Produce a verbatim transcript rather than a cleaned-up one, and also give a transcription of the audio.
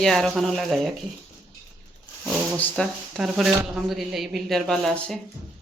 আর ওখানেও লাগাই আর কি অবস্থা। তারপরে আলহামদুলিল্লাহ এই বিল্ডার ভালো আছে।